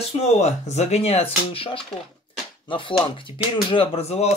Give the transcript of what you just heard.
Снова загоняет свою шашку на фланг. Теперь уже образовался.